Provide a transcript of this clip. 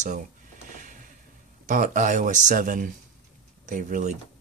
So about iOS 7, they really